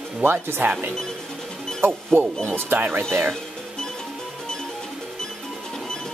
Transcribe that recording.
What just happened? Oh, whoa, almost died right there.